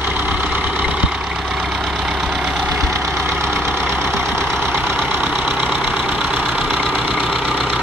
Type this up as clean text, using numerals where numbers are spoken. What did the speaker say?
(no speech)